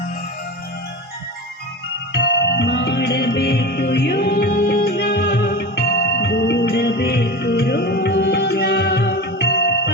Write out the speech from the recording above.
ಮಾಡಬೇಕು ಯೋಗ, ದೂಡಬೇಕು ರೋಗ.